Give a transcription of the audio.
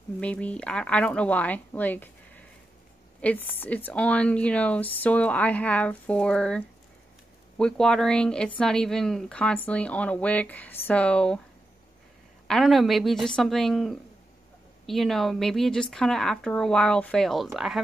Maybe, I don't know why. Like, it's on, you know, soil I have for wick watering. It's not even constantly on a wick, so I don't know, maybe just something, you know, maybe it just kind of after a while fails. I